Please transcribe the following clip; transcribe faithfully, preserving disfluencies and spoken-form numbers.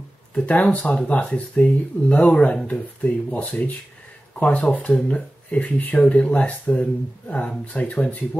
The downside of that is the lower end of the wattage. Quite often, if you showed it less than, um, say twenty